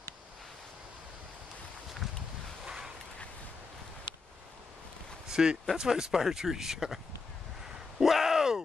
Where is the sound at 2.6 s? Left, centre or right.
Centre.